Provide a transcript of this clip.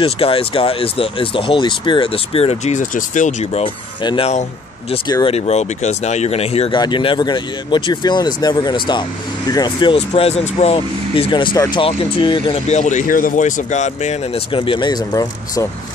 This guy's got is the Holy Spirit. The Spirit of Jesus just filled you, bro. And now just get ready, bro, because now you're going to hear God. You're never going to, what you're feeling is never going to stop. You're going to feel his presence, bro. He's going to start talking to you. You're going to be able to hear the voice of God, man, and it's going to be amazing, bro. So.